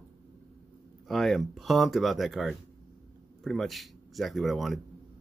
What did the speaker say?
I am pumped about that card. Pretty much exactly what I wanted.